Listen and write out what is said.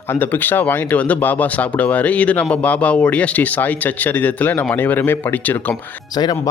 அந்த பிக்ஷா வாங்கிட்டு வந்து பாபா சாப்பிடுவார். இது நம்ம பாபாவுடைய ஸ்ரீ சாய் சச்சரிதத்தில் நம்ம அனைவருமே படிச்சிருக்கோம். சைரம்.